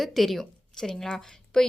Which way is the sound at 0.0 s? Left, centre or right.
Centre.